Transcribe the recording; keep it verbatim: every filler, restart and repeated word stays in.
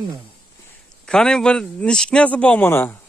Qani bir nechik nasi bor mana?